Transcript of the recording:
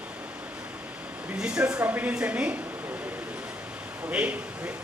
Registers companies ఎన్ని? 8.